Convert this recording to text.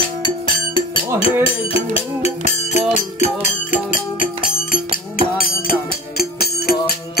ওহে গুরু কল্পতরু, তোমার নামে।